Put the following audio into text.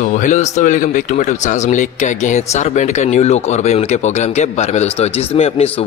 तो हेलो दोस्तों, welcome back to my YouTube channel. हम लेके आ गए हैं चार बैंड का न्यू लुक और भाई उनके प्रोग्राम के बारे में दोस्तों, जिसमें अपनी।